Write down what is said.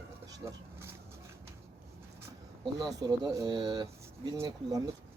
Arkadaşlar. Ondan sonra da bir ne kullandık?